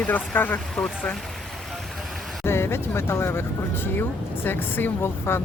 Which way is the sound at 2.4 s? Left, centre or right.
Left.